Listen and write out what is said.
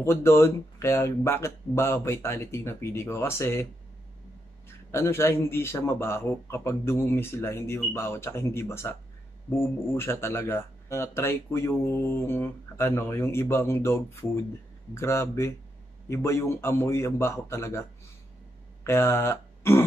Bukod doon, kaya bakit ba Vitality na pili ko? Kasi ano siya, hindi siya mabaho. Kapag dumumi sila, hindi mabaho, tsaka hindi basa. Bubuo siya talaga. Try ko yung ano, yung ibang dog food. Grabe. Iba yung amoy, ang baho talaga. Kaya